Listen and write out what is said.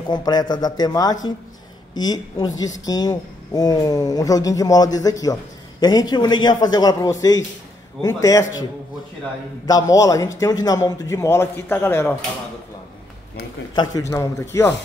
Completa da Temac e uns disquinhos, um joguinho de mola desse aqui, ó. E o Neguinho vai fazer agora pra vocês um teste da mola. A gente tem um dinamômetro de mola aqui, tá, galera? Ó. Tá lá do outro lado. Tá aqui o dinamômetro aqui, ó.